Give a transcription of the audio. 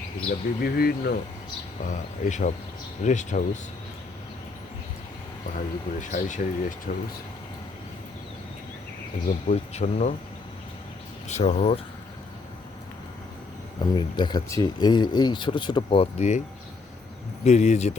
এগুলো বিভিন্ন এসব রেস্ট হাউস, পাহাড়ের উপরে সারি সারি রেস্ট হাউস, একদম পরিচ্ছন্ন শহর। আমি দেখাচ্ছি এই ছোট ছোট পথ দিয়ে বেরিয়ে যেতে।